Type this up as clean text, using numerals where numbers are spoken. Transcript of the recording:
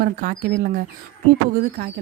மரம் காய்க்கவே இல்லைங்க. பூ போகுது, காய்க்கல.